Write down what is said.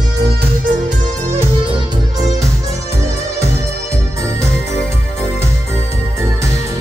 (no speech)